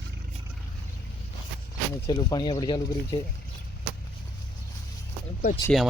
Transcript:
અને છેલ્લું પાણી આપણે ચાલુ કર્યું છે. પછી આમાં.